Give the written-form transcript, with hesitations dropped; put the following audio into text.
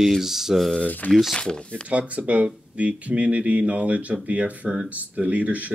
Is useful. It talks about the community knowledge of the efforts, the leadership.